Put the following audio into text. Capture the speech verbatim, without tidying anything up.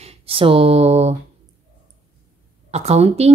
So, accounting.